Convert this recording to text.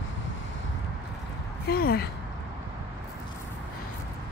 Yeah.